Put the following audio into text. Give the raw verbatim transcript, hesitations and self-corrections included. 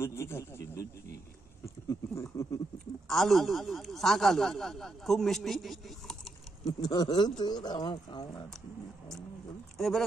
লুচি খাচ্ছি, লুচি। আলু, শাক আলু, খুব মিষ্টি। এবারে।